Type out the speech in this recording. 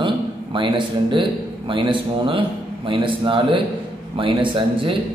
-2, -3, -4, -5.